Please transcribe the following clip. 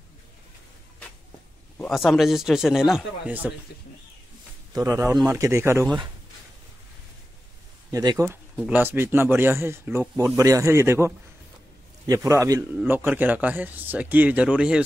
Assam registration है ना ये सब। थोड़ा राउंड मार के दिखा दूंगा। ये देखो ग्लास भी इतना बढ़िया है, लुक बहुत बढ़िया है। ये देखो, ये पूरा अभी लॉक करके रखा है, की जरूरी है।